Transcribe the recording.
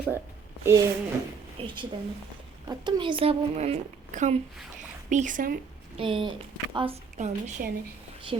İki dənə attım hesabımın kam bilgisayarım az qalmış yani. Şimdi.